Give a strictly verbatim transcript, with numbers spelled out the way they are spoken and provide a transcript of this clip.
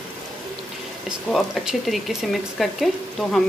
इसको अब अच्छे तरीके से मिक्स करके तो हम।